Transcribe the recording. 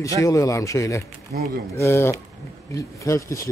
Şey oluyorlarmış öyle. Ne oluyormuş? Felç geçiriyor.